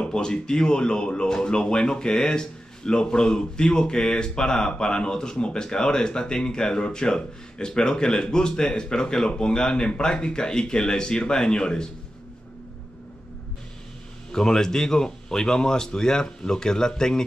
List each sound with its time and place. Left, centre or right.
0.0 s speech: centre
14.3 s speech: centre